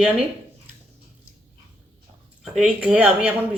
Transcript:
বিরিয়ানি এই খেয়ে আমি এখন।